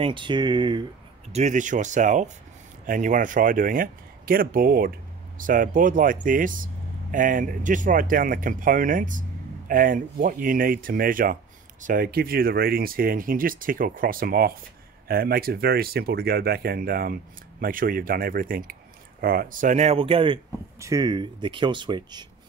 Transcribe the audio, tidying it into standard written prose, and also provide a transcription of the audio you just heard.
Going to do this yourself and you want to try doing it, get a board. So a board like this, and just write down the components and what you need to measure. So it gives you the readings here and you can just tick or cross them off. And it makes it very simple to go back and make sure you've done everything. All right, so now we'll go to the kill switch.